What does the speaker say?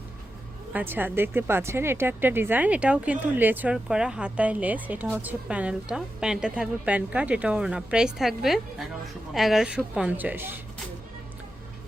আচ্ছা, দেখতে পাচ্ছেন এটা একটা ডিজাইন, এটাও কিন্তু লেচর করা, হাতায় লেস। এটা হচ্ছে প্যানেলটা, প্যান্টটা থাকবে প্যান কার্ড, এটা ওড়না। প্রাইস থাকবে 1150।